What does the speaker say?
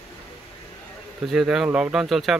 তো যেহেতু এখন লকডাউন চলছে আর।